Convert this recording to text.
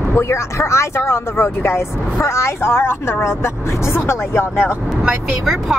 Well, her eyes are on the road, you guys. Her eyes are on the road, though. Just want to let y'all know. My favorite part.